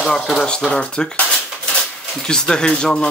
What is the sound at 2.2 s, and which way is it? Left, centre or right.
Speech, centre.